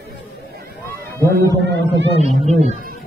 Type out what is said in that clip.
Goalkeeper Sapam 100.